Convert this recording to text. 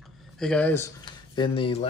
Hey guys, in the